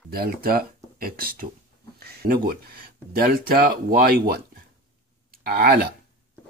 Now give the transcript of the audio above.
Delta x2. نقول delta y1 على.